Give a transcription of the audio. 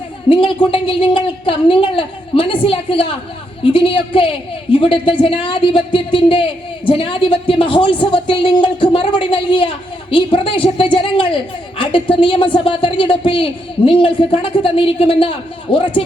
നിങ്ങൾക്കുണ്ടെങ്കിൽ നിങ്ങൾ മനസ്സിലാക്കുക, ഇതിനെയൊക്കെ ഇവിടുത്തെ ജനാധിപത്യ മഹോത്സവത്തിൽ നിങ്ങൾക്ക് മറുപടി നൽകിയ ഈ പ്രദേശത്തെ ജനങ്ങൾ അടുത്ത നിയമസഭാ തെരഞ്ഞെടുപ്പിൽ നിങ്ങൾക്ക് കണക്ക് തന്നിരിക്കുമെന്ന് ഉറച്ചു.